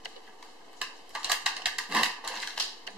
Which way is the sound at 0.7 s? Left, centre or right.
Centre.